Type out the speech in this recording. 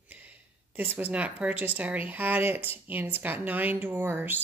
This was not purchased. I already had it, and it's got 9 drawers.